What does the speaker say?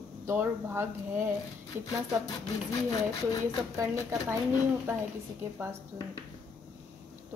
दौड़ भाग है, इतना सब बिजी है, तो ये सब करने का टाइम नहीं होता है किसी के पास। तो।